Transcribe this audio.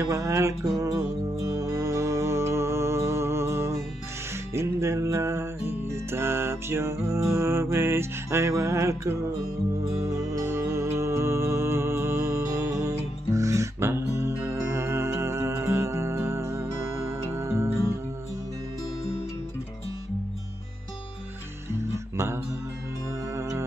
Walk on in the light of your grace. I walk on.